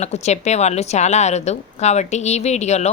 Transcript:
మనకు చెప్పేవాళ్ళు చాలా అరుదు. కాబట్టి ఈ వీడియోలో.